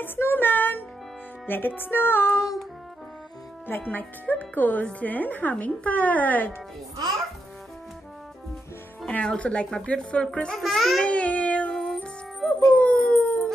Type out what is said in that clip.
Snowman, let it snow. Like my cute golden hummingbird. And I also like my beautiful Christmas nails. Woohoo!